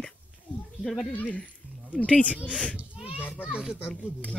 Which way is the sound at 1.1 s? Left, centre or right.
Left.